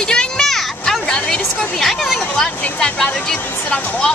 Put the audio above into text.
Doing math. I would rather eat a scorpion. I can think of a lot of things I'd rather do than sit on the wall.